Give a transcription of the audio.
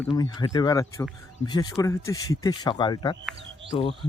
তুমি হেঁটে বেড়াচ্ছ, বিশেষ করে হচ্ছে শীতের সকালটা। তো।